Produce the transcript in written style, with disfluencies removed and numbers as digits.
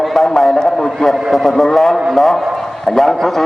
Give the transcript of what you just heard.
ไปใหม่นะครับหมู่7สดๆร้อนๆเนาะยังสูสี